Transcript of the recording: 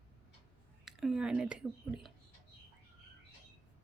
আমি আয়না থেকে পড়ি।